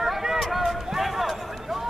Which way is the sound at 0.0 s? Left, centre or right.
Centre.